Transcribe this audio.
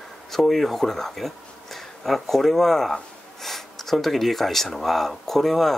そういうほくろなわけね。あ、これはその時理解したのは、これは。